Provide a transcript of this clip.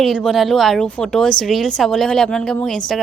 Reel বনালোঁ আৰু photos, reel চাবলৈ হ'লে আপোনালোকে মোক ইনষ্টাগ্ৰাম।